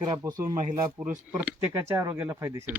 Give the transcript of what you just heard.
लेकरापासून महिला, पुरुष प्रत्येकाच्या आरोग्याला फायदेशीर.